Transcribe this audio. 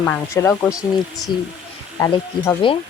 মাংসটাও কষিয়ে নিচ্ছি। তাহলে কি হবে?